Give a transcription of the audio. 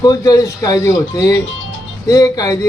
39 कायदे होते, ते कायदे.